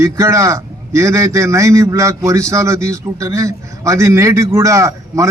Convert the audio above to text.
ఇక్కడ ఏదైతే నైని బ్లాక్ ఒరిస్సాలో తీసుకుంటేనే అది నేటికి కూడా మన.